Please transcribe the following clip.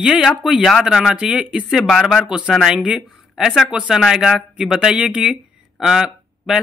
ये आपको याद रहना चाहिए, इससे बार बार क्वेश्चन आएंगे। ऐसा क्वेश्चन आएगा कि बताइए कि पहला